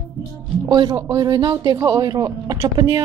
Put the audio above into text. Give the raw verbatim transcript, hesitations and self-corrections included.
Oi ro oi ro nau te kha oi ro a tap ania.